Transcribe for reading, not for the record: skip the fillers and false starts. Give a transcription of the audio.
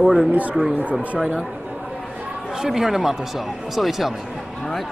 Ordered a new screen from China. Should be here in a month or so. So they tell me. All right.